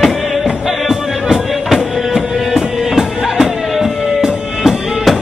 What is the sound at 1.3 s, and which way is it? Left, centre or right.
Music, centre.